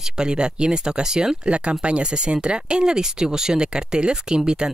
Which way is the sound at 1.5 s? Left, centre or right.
Right.